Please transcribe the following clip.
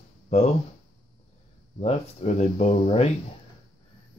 Bow left or they bow right.